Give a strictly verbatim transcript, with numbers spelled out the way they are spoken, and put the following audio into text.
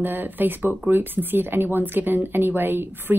The Facebook groups and see if anyone's given any way free.